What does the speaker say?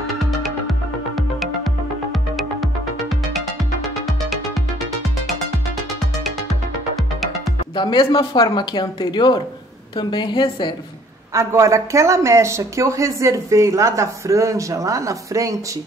Da mesma forma que a anterior, também reservo. Agora, aquela mecha que eu reservei lá da franja, lá na frente,